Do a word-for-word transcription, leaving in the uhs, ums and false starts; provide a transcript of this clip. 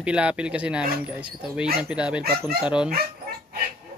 Pilapil kasi namin guys. Ito, way ng pilapil papunta ron.